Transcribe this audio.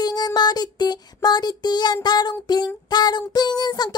띵은 머리띠, 머리띠한 다롱핑, 다롱핑은 성격.